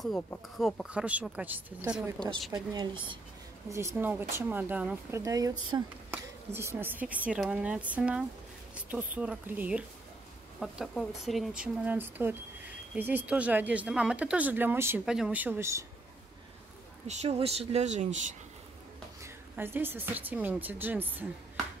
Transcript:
Хлопок. Хлопок хорошего качества. Здесь второй этаж поднялись. Здесь много чемоданов продается. Здесь у нас фиксированная цена 140 лир. Вот такой вот средний чемодан стоит. И здесь тоже одежда. Мам, это тоже для мужчин. Пойдем еще выше. Еще выше для женщин. А здесь в ассортименте джинсы.